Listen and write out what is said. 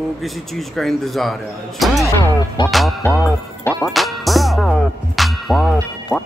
किसी चीज़ का इंतज़ार है आज।